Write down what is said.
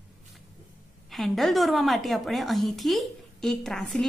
Handle દોરવા માટે આપણે અહીંથી એક ત્રાસી.